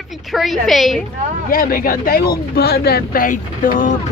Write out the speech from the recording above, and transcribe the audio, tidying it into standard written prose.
Be creepy. Yeah, because they will burn their face up.